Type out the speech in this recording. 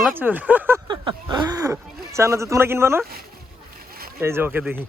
চানাচুর, চানাচুর তোমরা কিনবা না? এই যে ওকে দেখি।